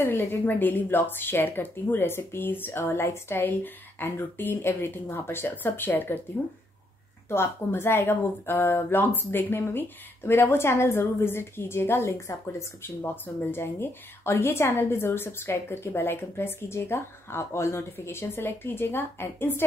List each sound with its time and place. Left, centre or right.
0.0 s speech: left
7.2 s speech: left